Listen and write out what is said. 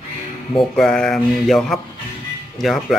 Một là dầu hấp. Dầu hấp.